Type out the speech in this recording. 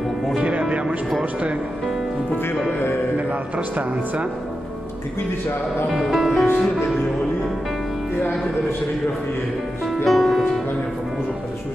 Che le abbiamo esposte Non poteva, nell'altra stanza. E quindi ci ha dato sia degli oli e anche delle serigrafie. Sappiamo che la Silvania è famoso per le sue